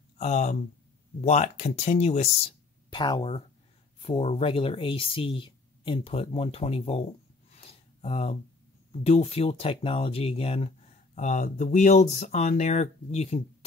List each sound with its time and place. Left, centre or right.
0.2 s speech: left
7.5 s a sound: left
9.0 s speech: left